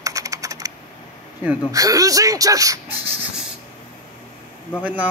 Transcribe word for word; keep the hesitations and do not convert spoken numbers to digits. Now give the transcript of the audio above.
Sino to? Bakit na